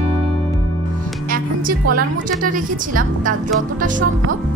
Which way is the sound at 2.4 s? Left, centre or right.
Right.